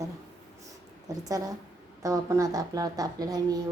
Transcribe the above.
तर चला, तवा पण आता आपला तापलेला आहे. मी.